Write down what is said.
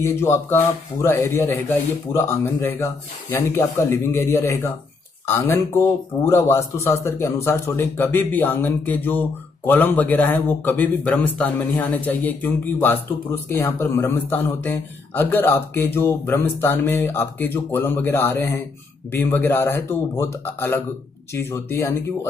ये जो आपका पूरा एरिया रहेगा ये पूरा आंगन रहेगा, यानी कि आपका लिविंग एरिया रहेगा। आंगन को पूरा वास्तुशास्त्र के अनुसार छोड़ें, कभी भी आंगन के जो कॉलम वगैरह हैं वो कभी भी ब्रह्मस्थान में नहीं आने चाहिए, क्योंकि वास्तु पुरुष के यहाँ पर ब्रह्मस्थान होते हैं। अगर आपके जो ब्रह्मस्थान में आपके जो कॉलम वगैरह आ रहे हैं, बीम वगैरह आ रहा है, तो वो बहुत अलग चीज होती है, यानी कि वो।